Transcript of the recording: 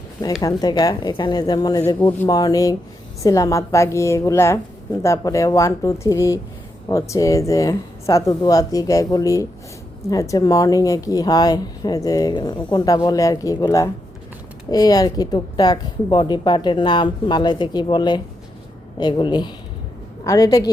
এখান থেকে। এখানে যেমন এই যে গুড মর্নিং, সিলামাত পাগি এগুলা, তারপরে 1 2 3 হচ্ছে যে সাতু দুয়া তিগা, এগুলি হচ্ছে মর্নিংয়ে কি হয়, যে কোনটা বলে আর কি এগুলা, এই আর কি টুকটাক বডি পার্টের নাম মালাইতে কি বলে এগুলি। আর এটা কি?